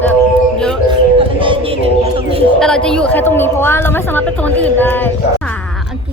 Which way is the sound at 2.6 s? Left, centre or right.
Centre.